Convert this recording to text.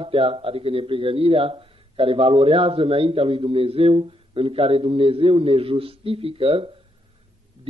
Adică neprihănirea care valorează înaintea lui Dumnezeu, în care Dumnezeu ne justifică.